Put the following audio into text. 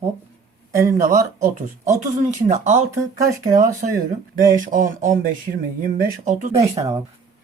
Hop. Elimde var 30. 30'un içinde 6 kaç kere var sayıyorum. 5, 10, 15, 20, 25, 30, 5 tane var.